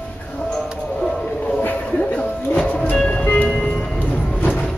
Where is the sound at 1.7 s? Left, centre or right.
Left.